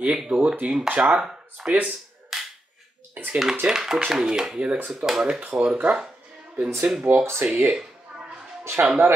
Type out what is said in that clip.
1 2 3 4 space, इसके नीचे कुछ नहीं है। ये देख सकते हो हमारे थॉर का पेंसिल बॉक्स है, ये शानदार।